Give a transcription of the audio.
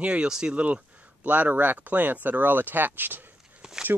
Here you'll see little bladderwrack plants that are all attached to